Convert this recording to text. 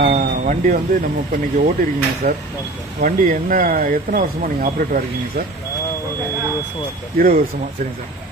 வண்டி வந்து நம்ம இப்போ இன்றைக்கி ஓட்டிருக்கீங்க சார். வண்டி என்ன எத்தனை வருஷமாக நீங்கள் ஆப்ரேட்டராக இருக்கீங்க சார்? நான் ஒரு 20 வருஷமாக இருக்கேன். 20 வருஷமாக. சரிங்க சார்.